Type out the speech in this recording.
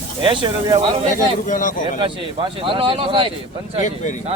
80 રૂપિયા બોલો. 1 રૂપિયા નાખો. 81, 82, 83, 84, 85.